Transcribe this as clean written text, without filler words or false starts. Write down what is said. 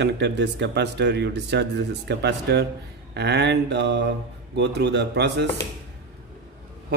Connected this capacitor, you discharge this capacitor and go through the process.